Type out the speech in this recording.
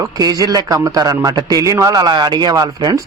కేజీల లెక్క అమ్ముతారు అనమాట. తెలియని వాళ్ళు అలా అడిగేవాళ్ళు ఫ్రెండ్స్.